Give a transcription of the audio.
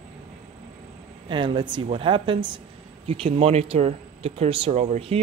And let's see what happens. You can monitor the cursor over here.